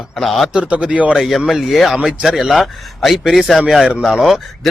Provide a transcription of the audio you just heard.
ஆனா ஆத்தூர் தொகுதியோட எம்எல்ஏ அமைச்சர் எல்லாம் ஐ பெரியசாமியா இருந்தாலும்